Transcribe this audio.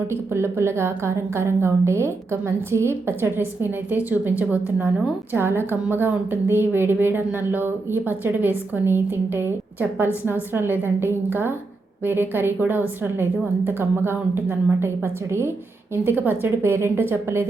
నోటికి పుల్ల పుల్లగా కారం కారంగా ఉండే ఒక మంచి పచ్చడి రెసిపీని అయితే చూపించబోతున్నాను. చాలా కమ్మగా ఉంటుంది. వేడి వేడి అన్నంలో ఈ పచ్చడి వేసుకొని తింటే చెప్పాల్సిన అవసరం లేదండి, ఇంకా వేరే కర్రీ కూడా అవసరం లేదు, అంత కమ్మగా ఉంటుందన్నమాట ఈ పచ్చడి. ఇంతకు పచ్చడి పేరేంటో చెప్పలేదు.